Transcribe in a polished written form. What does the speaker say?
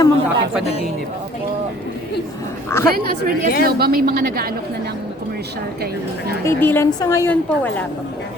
Sa aking panaginip. Then as early as now ba, may mga nag-aalok na ng commercial kay Kay Dylan, sa ngayon po wala pa po.